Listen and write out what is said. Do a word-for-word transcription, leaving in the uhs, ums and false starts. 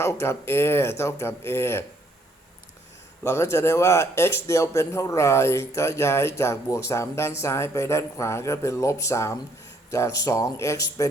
ท่ากับ a เท่ากับ a เราก็จะได้ว่า x เดียวเป็นเท่าไหร่ ก็ย้ายจากบวก สาม ด้านซ้ายไปด้านขวาก็เป็นลบ สาม จาก สองเอ็กซ์ เป็น